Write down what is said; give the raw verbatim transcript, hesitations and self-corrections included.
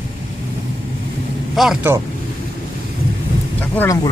Porto! C'è pure l'ambulanza.